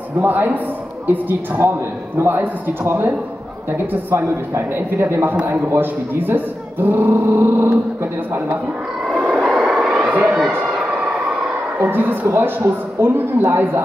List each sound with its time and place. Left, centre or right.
0.2 s speech: right
1.6 s speech: right
3.7 s speech: right
9.1 s vehicle: centre
11.8 s speech: right
12.3 s speech: right
12.5 s speech: right